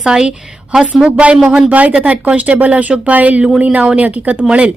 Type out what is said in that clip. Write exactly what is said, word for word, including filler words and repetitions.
આઈ હસમુખભાઈ મોહનભાઈ તથા head constable અશોકભાઈ લુણીનાઓને હકીકત મળેલ.